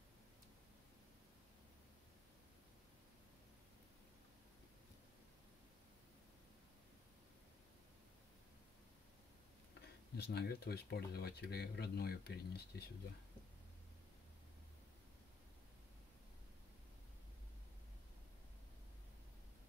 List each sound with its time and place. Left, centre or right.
10.1 s speech: left